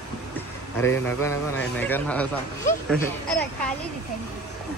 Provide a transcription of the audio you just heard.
अरे नको नको, नाही नाही करणार असा. अरे खाली दिखाई.